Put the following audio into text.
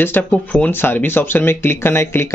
Just आपको phone service option में click करना है। क्लिक।